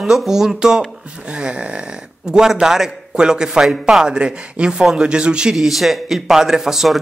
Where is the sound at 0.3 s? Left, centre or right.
Centre.